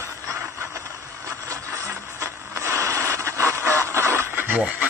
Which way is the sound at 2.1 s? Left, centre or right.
Right.